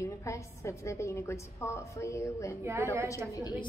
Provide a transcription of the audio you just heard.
Unipres, have they been a good support for you and good opportunities? Definitely.